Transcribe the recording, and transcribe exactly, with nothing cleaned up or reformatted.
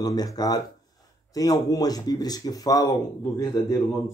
No mercado. Tem algumas Bíblias que falam do verdadeiro nome.